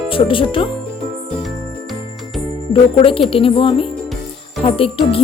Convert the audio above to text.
ছোট ছোট ডো করে কেটে নেব আমি। হাতে একটু ঘি।